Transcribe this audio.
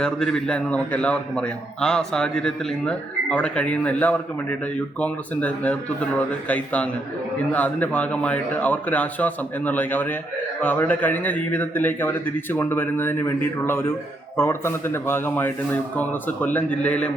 വേർതിരിവില്ല എന്ന് നമുക്ക് എല്ലാവർക്കും അറിയാം. ആ സാഹചര്യത്തിൽ ഇന്ന് അവിടെ കഴിയുന്ന എല്ലാവർക്കും വേണ്ടിയിട്ട് യൂത്ത് കോൺഗ്രസിൻ്റെ നേതൃത്വത്തിലുള്ളൊരു കൈത്താങ്ങ് ഇന്ന് അതിന്റെ ഭാഗമായിട്ട് അവർക്കൊരാശ്വാസം എന്നുള്ള അവരെ അവരുടെ കഴിഞ്ഞ ജീവിതത്തിലേക്ക് അവരെ തിരിച്ചു കൊണ്ടുവരുന്നതിന് വേണ്ടിയിട്ടുള്ള ഒരു പ്രവർത്തനത്തിന്റെ ഭാഗമായിട്ട് ഇന്ന് യൂത്ത് കോൺഗ്രസ് കൊല്ലം ജില്ലയിലെ.